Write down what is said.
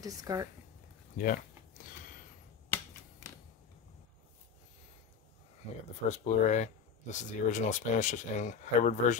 Discard. Yeah. We got the first Blu-ray. This is the original Spanish and hybrid version.